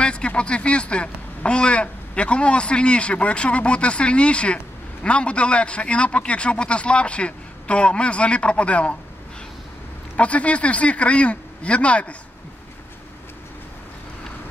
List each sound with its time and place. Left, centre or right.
0.0 s a sound: left
0.4 s a man's voice: left
10.1 s a man's voice: left